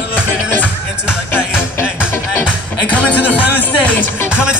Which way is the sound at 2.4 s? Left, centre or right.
Left.